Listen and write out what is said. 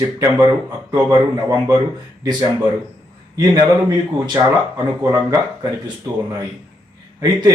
September, October, November, December ఈ నెలలు మీకు చాలా అనుకూలంగా కనిపిస్తూ ఉన్నాయి. అయితే.